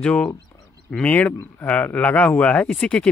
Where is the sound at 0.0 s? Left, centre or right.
Left.